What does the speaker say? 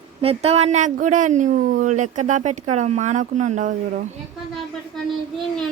మెత్తవన్నాక కూడా నువ్వు లెక్క దాపెట్టుకోవడం మానకుండా ఉండవు చూడు. ఎక్క దాపెట్టుకునేది. నేను.